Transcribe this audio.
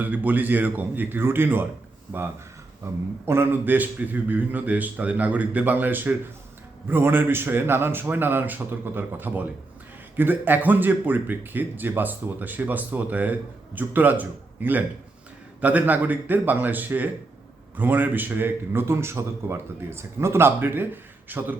যদি বলি যে এরকম যে একটি রুটিন ওয়ার্ক বা অন্যান্য দেশ, পৃথিবীর বিভিন্ন দেশ তাদের নাগরিকদের বাংলাদেশের ভ্রমণের বিষয়ে নানান সময় নানান সতর্কতার কথা বলে, কিন্তু এখন যে পরিপ্রেক্ষিত, যে বাস্তবতা, সে বাস্তবতায় যুক্তরাজ্য, ইংল্যান্ড তাদের নাগরিকদের বাংলাদেশে ভ্রমণের বিষয়ে একটি নতুন সতর্কবার্তা দিয়েছে, একটি নতুন আপডেটে সতর্ক।